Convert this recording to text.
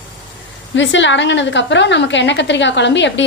whistle அடங்கினதுக்கப்புறம் நமக்கு எண்ணெய் கத்திரிக்காய் குழம்பு எப்படி